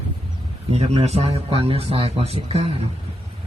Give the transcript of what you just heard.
นี่ครับเนื้อทรายครับกวางเนื้อทรายกวางซิก้าเนาะ